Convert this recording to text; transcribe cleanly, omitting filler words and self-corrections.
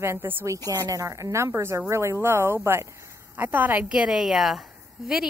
Event this weekend, and our numbers are really low, but I thought I'd get a video.